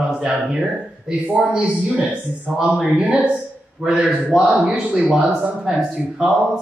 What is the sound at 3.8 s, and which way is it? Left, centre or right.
Speech, centre.